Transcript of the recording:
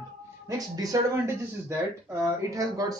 Next disadvantages is that it has got